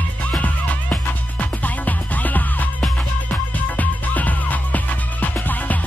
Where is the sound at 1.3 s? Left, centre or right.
Left.